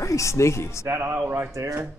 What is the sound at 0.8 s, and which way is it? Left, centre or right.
Speech, right.